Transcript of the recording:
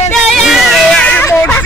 We there.